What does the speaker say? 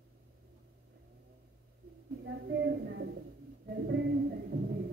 Y la terna del Premio San.